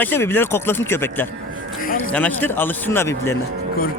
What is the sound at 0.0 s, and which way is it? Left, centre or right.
Speech, centre.